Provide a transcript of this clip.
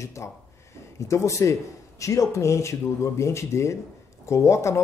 Digital. Então você tira o cliente do ambiente dele, coloca